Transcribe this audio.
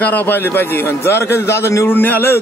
करावं पाहिजे. आणि जर कधी दादा निवडून नाही आलं.